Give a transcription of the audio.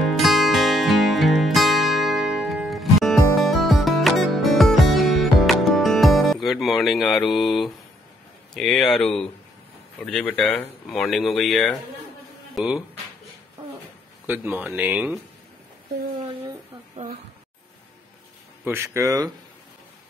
Good morning Aaru. ए आरू उठ जाइए बेटा, मॉर्निंग हो गई है। Good morning. Good morning पापा। Pushkar.